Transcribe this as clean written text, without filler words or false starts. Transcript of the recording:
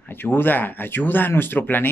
Ayuda, ayuda a nuestro planeta.